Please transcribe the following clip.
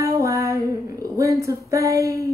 How I went to fade.